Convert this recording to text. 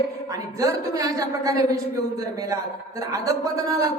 आणि जर तुम्ही अशा प्रकारे विष पिऊन जर मेलात तर अधपतनाला.